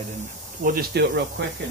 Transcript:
And we'll just do it real quick.